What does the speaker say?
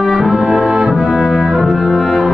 (no speech)